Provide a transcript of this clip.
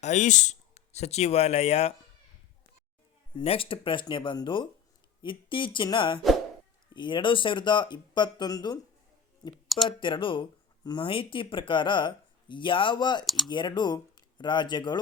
ಆಯುಷ್ ಸಚಿವಾಲಯ. ನೆಕ್ಸ್ಟ್ ಪ್ರಶ್ನೆ ಬಂದು, ಇತ್ತೀಚಿನ 2021-22 ಮಾಹಿತಿ ಪ್ರಕಾರ ಯಾವ ಎರಡು ರಾಜ್ಯಗಳು?